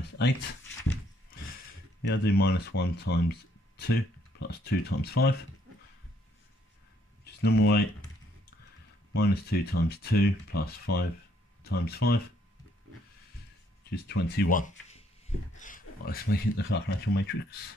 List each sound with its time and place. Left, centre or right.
2.0 s speech: left
7.4 s speech: left
9.1 s speech: left
13.8 s speech: left